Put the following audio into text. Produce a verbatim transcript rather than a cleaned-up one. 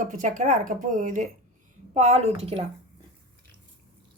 Cup சர்க்கரை, அரை cup இது பால் ஊற்றிக்கலாம்.